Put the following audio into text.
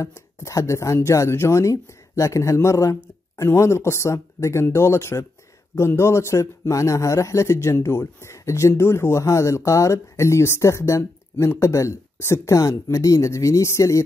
تتحدث عن جاد وجوني، لكن هالمرة عنوان القصة The Gondola Trip. Gondola Trip معناها رحلة الجندول. الجندول هو هذا القارب اللي يستخدم من قبل سكان مدينة فينيسيا.